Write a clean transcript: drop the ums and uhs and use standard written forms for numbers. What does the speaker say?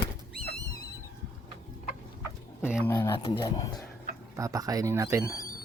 Lagyan muna natin dyan. Papakainin natin.